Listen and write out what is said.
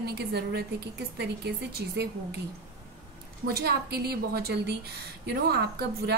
की ज़रूरत है कि किस तरीके से चीज़ें होगी। मुझे आपके लिए बहुत जल्दी आपका बुरा।